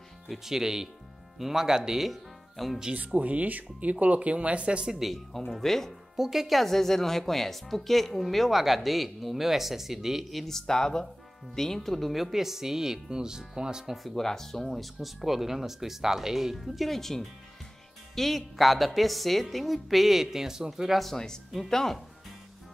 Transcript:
Eu tirei um HD, é um disco rígido, e coloquei um SSD. Vamos ver? Por que que às vezes ele não reconhece? Porque o meu HD, o meu SSD, ele estava dentro do meu PC, com as configurações, com os programas que eu instalei, tudo direitinho. E cada PC tem um IP, tem as configurações. Então,